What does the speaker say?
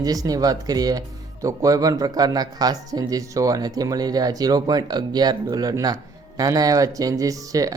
ચેન્જીસની વાત કરીએ તો કોઈ પણ પ્રકારના ખાસ ચેન્જીસ જોવા નથી મળી રહ્યા. 0.11 ડોલરના નાના એવા ચેન્જીસ છે.